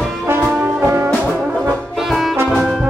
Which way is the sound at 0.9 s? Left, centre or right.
Right.